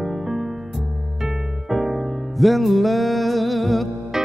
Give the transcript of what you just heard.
Then let